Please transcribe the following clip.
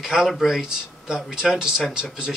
Calibrate that return to center position.